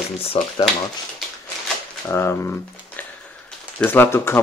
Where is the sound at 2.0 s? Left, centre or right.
Left.